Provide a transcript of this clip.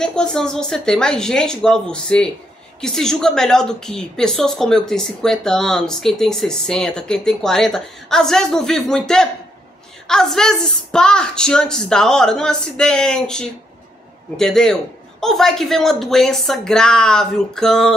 Quantos anos você tem, mas gente igual você, que se julga melhor do que pessoas como eu que tem 50 anos, quem tem 60, quem tem 40, às vezes não vive muito tempo, às vezes parte antes da hora, num acidente, entendeu? Ou vai que vem uma doença grave, um câncer.